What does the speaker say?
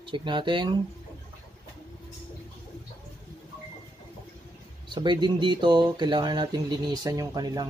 Check natin. Sabay din dito, kailangan natin linisan yung kanilang